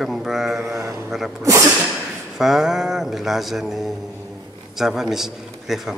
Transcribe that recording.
Amin'ny raharaha politika fa milaza ny zava-misy rehefa.